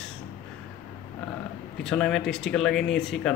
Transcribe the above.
পিছনে আমি একটা স্টিকার লাগিয়ে নিয়েছি, কারণ।